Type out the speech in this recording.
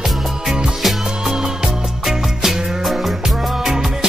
Girl, you promised.